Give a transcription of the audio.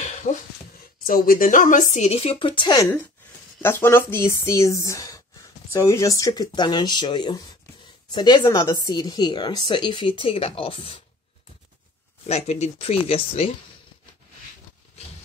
So with the normal seed, if you pretend that one of these seeds, so we just strip it down and show you. So there's another seed here. So if you take that off, like we did previously,